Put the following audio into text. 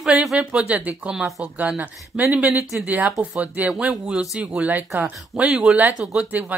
Different different project dey come out for Ghana. Many many things dey happen for there. When we see, you go like am. When you go like to go take.